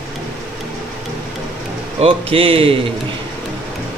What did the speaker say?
Okay.